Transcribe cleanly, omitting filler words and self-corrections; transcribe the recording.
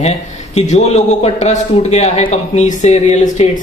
हैं कि जो लोगों का ट्रस्ट टूट गया है कंपनी से, रियल एस्टेट।